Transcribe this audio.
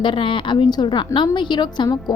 வந்துடுறேன் அப்படின்னு சொல்கிறான். நம்ம ஹீரோக்கு செம.